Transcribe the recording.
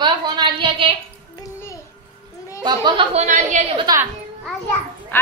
Phone आ लिया के? पापा का फोन आ लिया के बता।